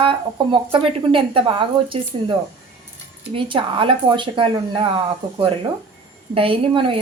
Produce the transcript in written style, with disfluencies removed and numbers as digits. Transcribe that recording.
ఒక మొక్క పెట్టుకుంటే ఎంత బాగా వచ్చేసిందో. ఇవి చాలా పోషకాలు ఉన్న ఆకుకూరలు. డైలీ మనం.